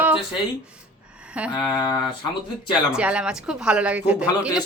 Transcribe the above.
হচ্ছে সেই সামুদ্রিক চেলা মাছ। চেলা মাছ খুব ভালো লাগে খেতে, খুব ভালো। কিন্তু।